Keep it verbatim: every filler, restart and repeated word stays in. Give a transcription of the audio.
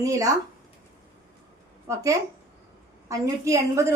നീല. ഓക്കെ, അഞ്ഞൂറ്റി എൺപത്.